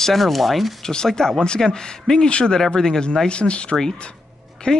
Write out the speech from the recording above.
Center line, just like that. Once again, making sure that everything is nice and straight. Okay,